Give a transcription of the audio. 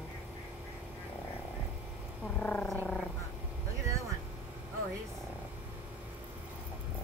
Look at the other one. Oh, he's.